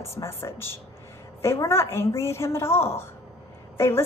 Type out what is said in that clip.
Message. They were not angry at him at all. They